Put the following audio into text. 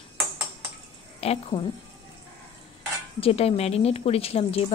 এখন যেটাই ম্যারিনেট করেছিলাম যে।